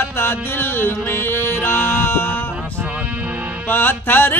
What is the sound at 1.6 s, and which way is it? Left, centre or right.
Music, left.